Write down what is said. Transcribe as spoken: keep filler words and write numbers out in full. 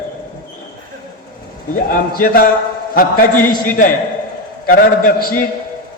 म्हणजे आमची आता हक्काची ही सीट आहे कराड दक्षिण.